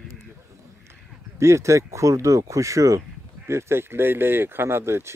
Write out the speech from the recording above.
Bir tek kurdu, kuşu, bir tek leyleği, kanadı,